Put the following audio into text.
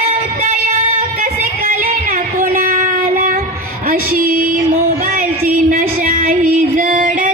कसे कळेना कोणाला, अशी मोबाईलची नशा ही जड.